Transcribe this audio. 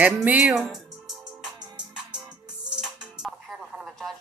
That meal. Appeared in front of a judge.